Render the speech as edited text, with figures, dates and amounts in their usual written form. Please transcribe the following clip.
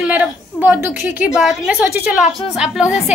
मेरा बहुत दुखी की बात, मैं सोची चलो आप लोगों से।